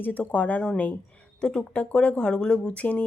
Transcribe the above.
কিছু তো করারও নেই। তো টুকটাক করে ঘরগুলো গুছিয়ে নিয়ে।